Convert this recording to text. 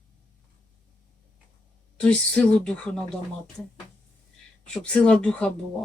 Тобто силу духу треба мати. Щоб сила духа була.